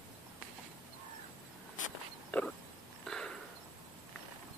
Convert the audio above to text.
(no speech)